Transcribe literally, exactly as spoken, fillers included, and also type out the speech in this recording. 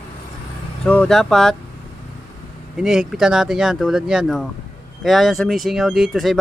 So dapat hinihigpitan natin yan tulad niyan, no. Kaya yan sumisingaw dito sa iba.